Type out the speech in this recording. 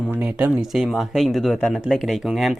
முன்னேற்றம் நிச்சயமாக இந்த தருணத்தில் கிடைக்குங்க.